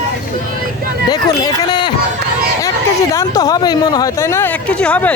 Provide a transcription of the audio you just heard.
দেখুন এখানে 1 কেজি ধান তো হবেই মনে হয়, তাই না? 1 কেজি হবে।